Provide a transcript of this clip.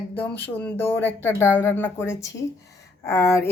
একদম সুন্দর একটা ডাল রান্না করেছি। আর।